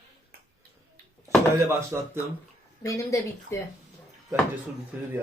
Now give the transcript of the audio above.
Şöyle başlattım. Benim de bitti. Ben Cesur bitirir ya.